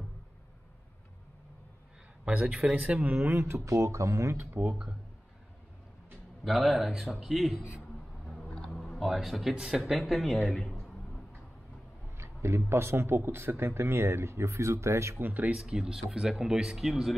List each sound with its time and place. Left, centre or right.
2.2 s speech: right
3.3 s speech: right
6.4 s a man's voice: centre
8.6 s a sound: left
8.9 s a man's voice: centre
12.2 s speech: right
15.2 s speech: right
15.5 s speech: centre
16.8 s a man's voice: centre